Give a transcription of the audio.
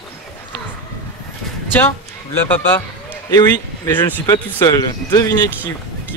Tiens, voilà papa. Eh oui, mais je ne suis pas tout seul. Devinez qui.